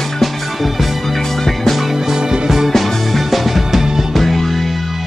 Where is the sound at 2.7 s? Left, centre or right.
Centre.